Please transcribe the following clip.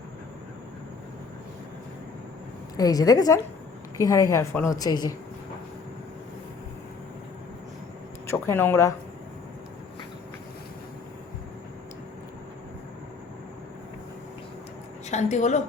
এই যে দেখেছেন কী হারে হেয়ার ফল হচ্ছে, এই যে চোখে নোংরা। শান্তি হলো।